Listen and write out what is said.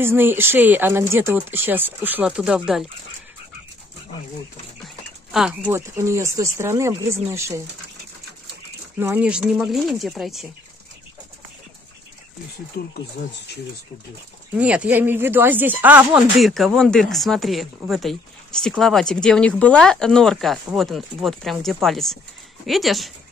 Обгрызанной шеи она где-то вот сейчас ушла туда вдаль. А, вот она. А, вот, у нее с той стороны обгрызанная шея. Но они же не могли нигде пройти. Если только сзади через ту дырку. Нет, я имею в виду, а здесь... А, вон дырка, смотри, в этой стекловате, где у них была норка. Вот он, вот прям где палец. Видишь?